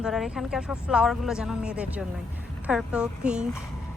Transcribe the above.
আর এখানকার সব ফ্লাওয়ারগুলো যেন মেয়েদের জন্যই, পার্পল, পিঙ্ক।